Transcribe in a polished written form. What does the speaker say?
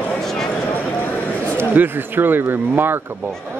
This is truly remarkable.